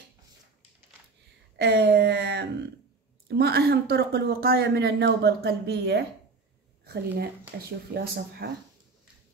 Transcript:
ما أهم طرق الوقاية من النوبة القلبية؟ خلينا أشوف يا صفحة.